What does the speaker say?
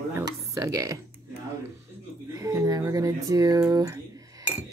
It looks so good. And then we're gonna do